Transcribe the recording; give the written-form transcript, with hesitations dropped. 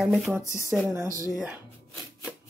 Mete yon ti sèl nan ze a.